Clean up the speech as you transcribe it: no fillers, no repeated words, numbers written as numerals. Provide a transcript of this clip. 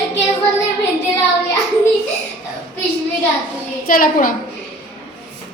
केसांना मेहंदी लावली आणि पिशवी घातली. चला पुढं.